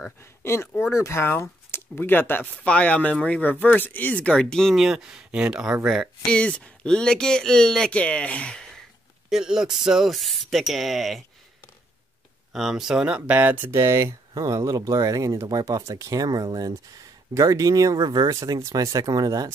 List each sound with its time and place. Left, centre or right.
0.2 s speech: left; by 4.7 s centre
4.7 s speech: centre
6.2 s speech: centre
9.3 s speech: centre
12.5 s speech: centre; by 14.1 s right
14.3 s speech: right
15.4 s speech: right
17.3 s speech: right
19.0 s speech: right